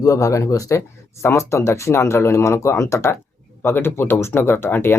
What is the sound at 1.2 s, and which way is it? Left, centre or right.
Speech, left.